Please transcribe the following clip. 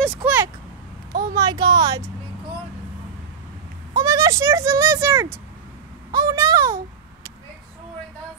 This quick! Oh my god. Oh my gosh, there's a lizard! Oh no! Make sure it doesn't.